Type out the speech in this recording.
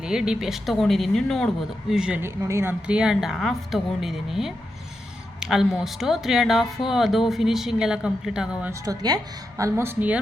Deep ಎಷ್ಟು ತೊಗೊಂಡಿದ್ದೀನಿ ನೀವು ನೋಡ್ಬೋದು. ಯೂಶ್ವಲಿ ನೋಡಿ, ನಾನು 3.5 ತೊಗೊಂಡಿದ್ದೀನಿ. ಆಲ್ಮೋಸ್ಟು 3.5. ಅದು ಫಿನಿಶಿಂಗ್ ಎಲ್ಲ ಕಂಪ್ಲೀಟ್ ಆಗೋ ಅಷ್ಟೊತ್ತಿಗೆ ಆಲ್ಮೋಸ್ಟ್ ನಿಯರ್.